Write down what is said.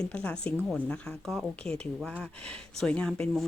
เป็นภาษาสิงหลนะคะ ก็โอเคถือว่าสวยงามเป็นมง